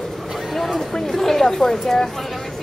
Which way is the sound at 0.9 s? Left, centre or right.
Centre.